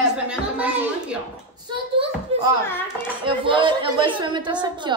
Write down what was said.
Experimenta mais um aqui, ó. Só duas pessoas. Ó, eu vou experimentar isso aqui, ó.